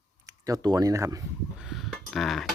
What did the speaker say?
เจ้าตัวนี้นะครับ